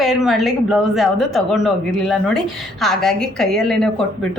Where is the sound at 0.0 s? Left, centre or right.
Centre.